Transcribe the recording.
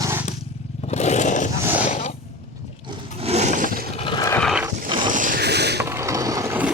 Tapos ito.